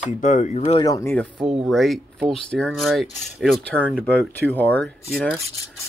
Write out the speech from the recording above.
Boat, you really don't need a full rate, full steering rate. It'll turn the boat too hard, you know.